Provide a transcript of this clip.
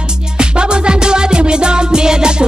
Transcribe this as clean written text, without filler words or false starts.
Bubbles and Jody, we don't play that.